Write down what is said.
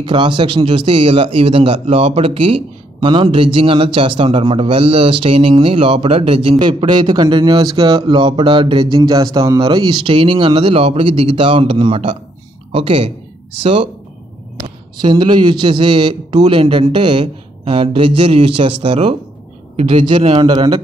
Cross section చూస్తే ఇలా ఈ విధంగా లోపలికి మనం డ్రెడ్జింగ్ అన్నది చేస్తూ ఉంటారు అనమాట. వెల్ స్టెయినింగ్ని లోపల డ్రెడ్జింగ్ ఎప్పుడైతే కంటిన్యూస్గా లోపల డ్రెడ్జింగ్ చేస్తూ ఉన్నారో ఈ స్టెయినింగ్ అన్నది లోపలికి దిగుతూ ఉంటుంది అనమాట. Okay, so ఇందులో యూజ్ చేసే టూల్ ఏంటంటే డ్రెడ్జర్ యూజ్ చేస్తారు. ఈ డ్రెడ్జర్ని ఏమంటారంటే